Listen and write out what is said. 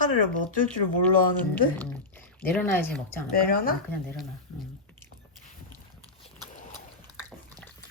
칼을 뭐 어쩔 줄 몰라 하는데? 응. 내려놔야지 먹지 않을까? 내려놔? 응, 그냥 내려놔. 응.